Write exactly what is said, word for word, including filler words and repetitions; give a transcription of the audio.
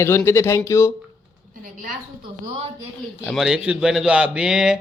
જોઈને કહી દે thank you. અને ગ્લાસુ તો જો કેટલી. અમારે યક્ષુતભાઈને જો આ બે.